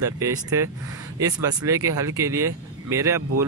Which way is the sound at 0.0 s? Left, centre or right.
Centre.